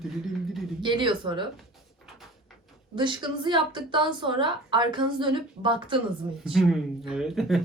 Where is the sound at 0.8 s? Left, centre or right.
Centre.